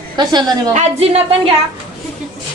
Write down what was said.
कशाला रे बाबा? आजींना पण घ्या.